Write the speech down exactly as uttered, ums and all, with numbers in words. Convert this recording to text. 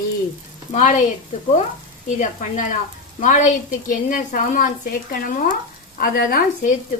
மாலையத்துக்கும் இதை பண்ணலாம். மாலையத்துக்கு என்ன சாமான் சேர்க்கணுமோ அதை தான் சேர்த்து.